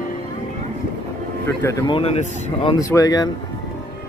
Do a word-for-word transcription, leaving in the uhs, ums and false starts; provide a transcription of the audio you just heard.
Glück der Dämonen is on this way again.